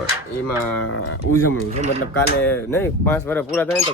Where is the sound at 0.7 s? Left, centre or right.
Left.